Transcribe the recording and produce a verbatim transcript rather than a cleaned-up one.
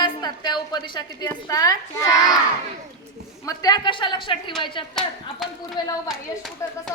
असतात. त्या उपदिशा किती असतात? मग त्या कशा लक्षात ठेवायच्या? तर आपण पूर्वेला उभा, यश कुठं कसं?